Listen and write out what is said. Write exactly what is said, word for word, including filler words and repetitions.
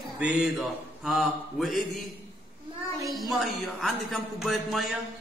بيضة. ها، وإيه دي؟ مية. مية. عندي كام كوباية مية؟